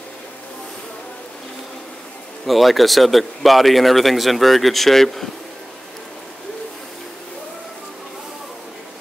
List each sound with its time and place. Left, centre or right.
2.4 s speech: centre